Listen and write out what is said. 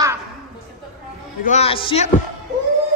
We go our ship.